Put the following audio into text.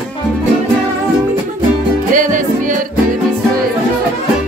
Que despierte mi sueño.